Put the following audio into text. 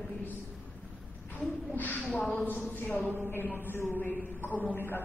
თუ უშუალოდ სოციალურ-ემოციური კომუნიკაციის.